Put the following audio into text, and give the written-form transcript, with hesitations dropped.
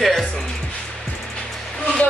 Had some.